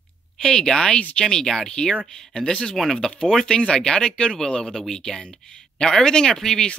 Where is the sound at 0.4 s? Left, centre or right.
Left.